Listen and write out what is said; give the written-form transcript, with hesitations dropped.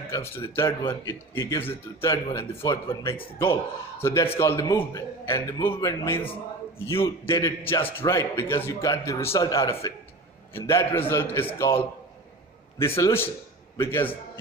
Comes to the third one, he gives it to the third one, and the fourth one makes the goal. So that's called the movement. And the movement means you did it just right because you got the result out of it. And that result is called the solution, because